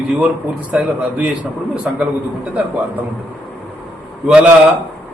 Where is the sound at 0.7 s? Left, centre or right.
Centre.